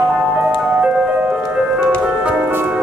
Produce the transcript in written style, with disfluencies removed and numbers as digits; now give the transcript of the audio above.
(no speech)